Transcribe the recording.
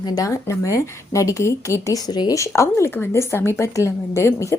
தான் நம்ம நடிகை கீர்த்தி சுரேஷ். அவங்களுக்கு வந்து சமீபத்தில் வந்து மிக